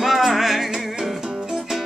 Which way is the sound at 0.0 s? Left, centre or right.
Centre.